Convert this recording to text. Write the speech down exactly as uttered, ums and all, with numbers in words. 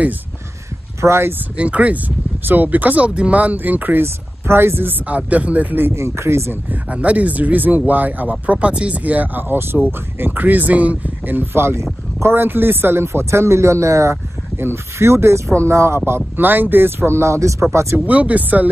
Price increase. So because of demand increase, prices are definitely increasing, and that is the reason why our properties here are also increasing in value. Currently selling for ten million naira. In few days from now, about nine days from now, this property will be selling.